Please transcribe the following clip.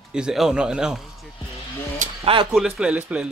Is it L, not an L? Alright, cool. Let's play. Let's play.